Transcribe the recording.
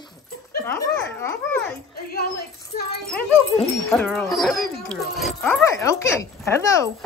All right, all right. Are y'all excited? Hello, baby girl. Hi, baby girl. All right, okay. Hello.